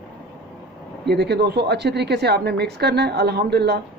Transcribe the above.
ये देखिए दोस्तों, अच्छे तरीके से आपने मिक्स करना है। अल्हम्दुलिल्लाह।